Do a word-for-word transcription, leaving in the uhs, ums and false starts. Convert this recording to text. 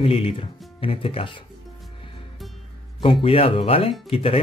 Mililitros en este caso. Con cuidado, ¿vale? Quitaremos.